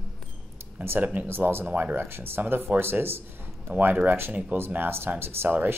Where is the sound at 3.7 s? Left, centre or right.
Right.